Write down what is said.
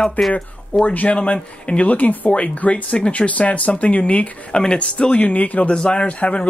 Out there or a gentleman, and you're looking for a great signature scent, something unique. I mean, it's still unique. You know, designers haven't